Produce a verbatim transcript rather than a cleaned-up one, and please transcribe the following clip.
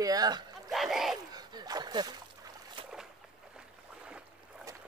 Yeah. I'm coming!